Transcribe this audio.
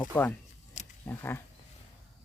ก่อน นะคะ